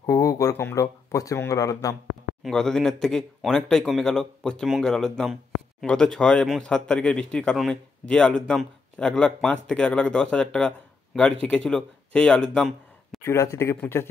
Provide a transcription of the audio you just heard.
হু হু করে কমলো পশ্চিমবঙ্গের আলুর দাম। গত দিনের থেকে অনেকটাই কমে গেল পশ্চিমবঙ্গের আলুর দাম। গত 6 এবং 7 তারিখের বৃষ্টির কারণে যে আলুর দাম 1,05,000 থেকে 1,10,000 টাকা গাড়ি টিকেছিল, সেই আলুর দাম 84 থেকে 85।